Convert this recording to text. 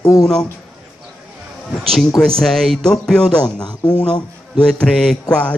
1, 5, 6, doppio donna, 1, 2, 3, qua.